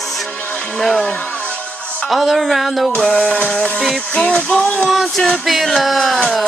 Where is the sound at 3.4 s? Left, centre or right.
Left.